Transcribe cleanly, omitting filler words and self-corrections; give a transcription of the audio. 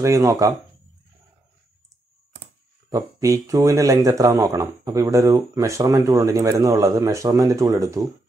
ചെയ്ത് നോക്കാം. ഇപ്പോൾ PQവിന്റെ ലെങ്ത് എത്രയാണെന്ന് നോക്കണം. അപ്പോൾ ഇവിടെ ഒരു മെഷർമെൻറ്റ് ടൂൾ ഉണ്ട്, ഇനി വരുന്നുള്ളത്. മെഷർമെൻറ്റ് ടൂൾ എടുത്തു.